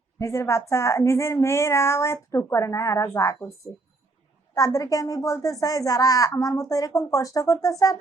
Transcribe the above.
নিজের বাচ্চা, নিজের মেয়েরাও এতটুকু করে না, এরা যা করছে। তাদেরকে আমি বলতে চাই, যারা আমার মতো এরকম কষ্ট করতেছে।